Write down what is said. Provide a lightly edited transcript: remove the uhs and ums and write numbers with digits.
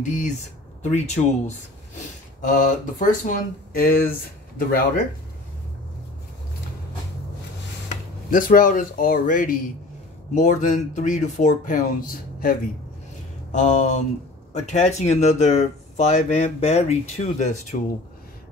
These three tools. The first one is the router. This router is already more than 3 to 4 pounds heavy. Attaching another 5 amp battery to this tool